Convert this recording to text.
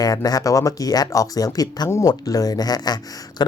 นนะฮะแปลว่าเมื่อกี้แอดออกเสียงผิดทั้งหมดเลยนะฮะอ่ะก็